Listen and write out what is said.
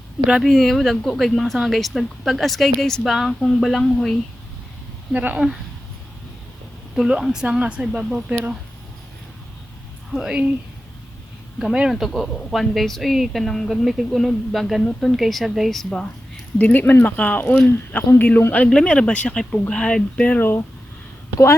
Grabe dagko kay mga sanga, guys. Tag-as kay, guys, ba ang akong balanghoy. Nara oh. Tulo ang sanga sa ibabaw pero hoy. Gamay man tog kuan, guys. Uy, kanang gagmay kay unod ba, ganuton kay siya, guys, ba. Dili man makaon. Akong gilungag, lami ra ba siya kay pughad, pero kuan.